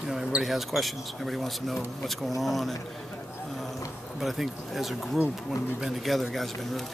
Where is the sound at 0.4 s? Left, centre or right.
Centre.